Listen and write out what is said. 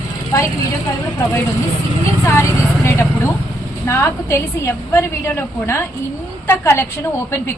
వారికి video call కూడా provide ఉంది. సింగిల్ సారీ తీసుకునేటప్పుడు నాకు తెలిసి ఎవ్వరి వీడియోలో కూడా ఇంత collection open pick.